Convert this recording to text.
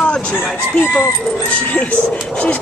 She likes people. She's